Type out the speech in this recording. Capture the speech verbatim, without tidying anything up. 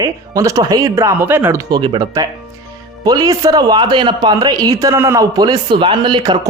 ಒಂದಷ್ಟು ಹೈ ಡ್ರಾಮವೇ ನಡೆದು ಹೋಗಿಬಿಡುತ್ತೆ. ಪೊಲೀಸರ ವಾದ ಏನಪ್ಪಾ ಅಂದ್ರೆ, ಈತನನ್ನ ನಾವು ಪೊಲೀಸ್ ವ್ಯಾನ್ ನಲ್ಲಿ ಕರ್ಕೊಂಡು.